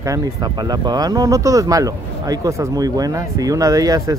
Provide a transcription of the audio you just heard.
Acá en Iztapalapa. No, no todo es malo, hay cosas muy buenas y una de ellas es